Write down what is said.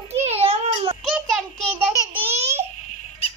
Kitchen.